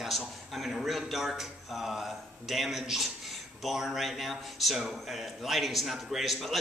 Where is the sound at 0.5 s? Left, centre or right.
Centre.